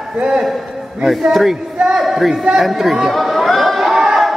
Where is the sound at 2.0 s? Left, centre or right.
Centre.